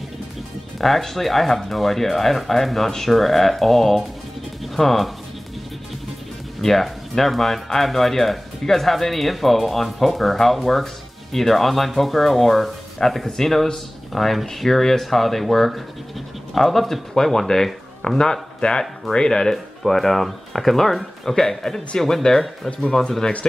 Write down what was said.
Actually, I have no idea. I am not sure at all. Huh. Yeah, never mind. I have no idea. If you guys have any info on poker, how it works, either online poker or at the casinos, I am curious how they work. I would love to play one day. I'm not that great at it, but I can learn. Okay, I didn't see a win there. Let's move on to the next ticket.